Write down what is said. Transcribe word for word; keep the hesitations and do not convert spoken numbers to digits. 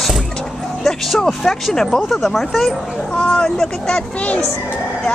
Sweet. They're so affectionate, both of them, aren't they? Oh, look at that face.